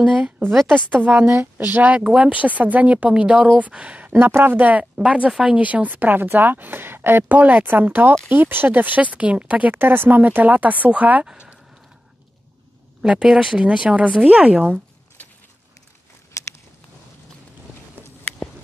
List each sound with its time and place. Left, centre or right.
0.7 s speech: right
4.1 s a woman's voice: right
11.2 s speech: centre
13.0 s speech: centre
13.3 s speech: centre
13.6 s speech: centre
16.4 s a sound: left